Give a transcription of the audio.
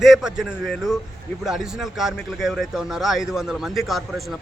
అదే 18,000 ఇప్పుడు అడిషనల్ కార్మికులుగా ఎవరైతే ఉన్నారో 500 మంది కార్పొరేషన్.